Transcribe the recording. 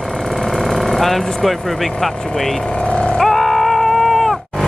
And I'm just going through a big patch of weed.